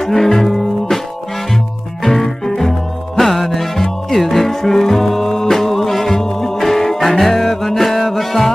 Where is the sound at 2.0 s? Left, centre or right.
Centre.